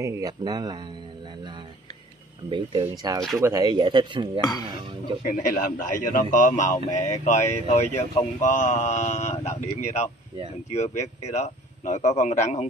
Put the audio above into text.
Cái gạch đó là biểu tượng sao, chú có thể giải thích ngắn không chú? Cái này làm đại cho nó có màu mẹ coi thôi chứ không có đặc điểm gì đâu. Mình chưa biết cái đó. Nói có con rắn không.